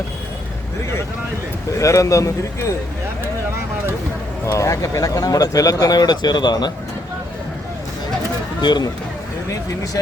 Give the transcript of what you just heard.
വേറെ എന്താന്ന്? നമ്മുടെ പിലക്കണയുടെ ചെറുതാണ്, തീർന്നു.